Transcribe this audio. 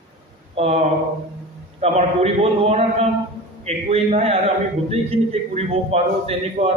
আমাৰ কৰিব নোৱাৰা কাম একোৱেই নাই আৰু আমি গোটেইখিনিকে কৰিব পাৰোঁ, তেনেকুৱা।